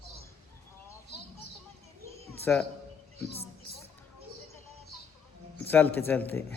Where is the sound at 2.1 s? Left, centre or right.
Centre.